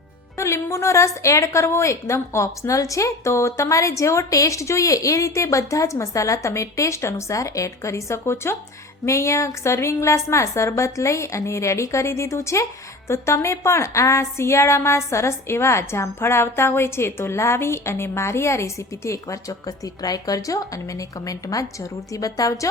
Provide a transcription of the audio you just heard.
તો લીંબુનો રસ એડ કરવો એકદમ ઓપ્શનલ છે, તો તમારે જેવો ટેસ્ટ જોઈએ એ રીતે બધા જ મસાલા તમે ટેસ્ટ અનુસાર એડ કરી શકો છો. મેં અહીંયા સર્વિંગ ગ્લાસમાં શરબત લઈ અને રેડી કરી દીધું છે. તો તમે પણ આ શિયાળામાં સરસ એવા જામફળ આવતા હોય છે, તો લાવી અને મારી આ રેસીપીથી એકવાર ચોક્કસથી ટ્રાય કરજો અને મને કમેન્ટમાં જરૂરથી બતાવજો.